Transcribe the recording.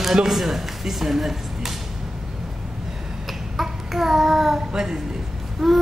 Look. This one. This one, what is this? What is this?